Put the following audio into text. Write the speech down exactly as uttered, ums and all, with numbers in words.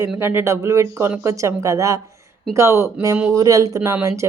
ఎందుకంటే డబ్బులు పెట్టి కొనుక్కొచ్చాం కదా, ఇంకా మేము ఊరు వెళ్తున్నామని చెప్పి.